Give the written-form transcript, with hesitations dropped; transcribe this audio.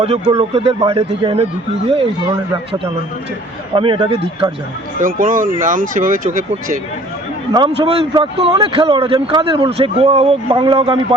অযোগ্য লোকেদের বাইরে থেকে এনে ঢুকিয়ে দিয়ে এই ধরনের ব্যবসা চালানো হচ্ছে। আমি এটাকে ধিক্কার জানাই। এবং কোনো নাম সেভাবে চোখে পড়ছে? নাম সবাই প্রাক্তন অনেক খেলোয়াড় আছে, আমি কাদের বলবো, সে গোয়া হোক বাংলা হোক, আমি।